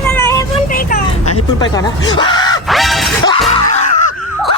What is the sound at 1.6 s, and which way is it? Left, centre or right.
Speech, centre.